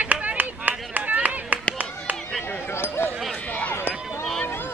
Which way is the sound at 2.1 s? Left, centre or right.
Right.